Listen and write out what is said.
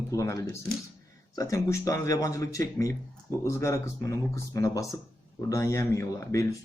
Kullanabilirsiniz. Zaten kuşlarınız yabancılık çekmeyip bu ızgara kısmını bu kısmına basıp buradan yemiyorlar. Belli.